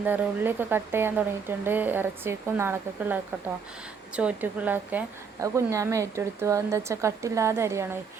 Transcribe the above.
എന്താ പറയുക, ഉള്ളിയൊക്കെ കട്ട് ചെയ്യാൻ തുടങ്ങിയിട്ടുണ്ട്. ഇറച്ചിക്കും നാളേക്കുള്ളതൊക്കെ കേട്ടോ, ചോറ്റുക്കുള്ളതൊക്കെ. അത് കുഞ്ഞാമ്മ ഏറ്റെടുത്തു. അതെന്താ വെച്ചാൽ കട്ടില്ലാതെ അരിയണേ.